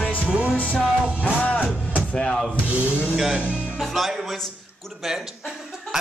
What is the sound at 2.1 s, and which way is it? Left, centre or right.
Rub, centre.